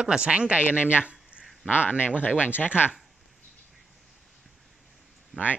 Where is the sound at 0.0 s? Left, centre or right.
Right.